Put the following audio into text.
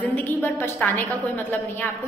जिंदगी भर पछताने का कोई मतलब नहीं है। आपको।